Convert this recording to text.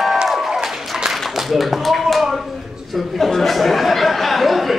So people are excited. COVID.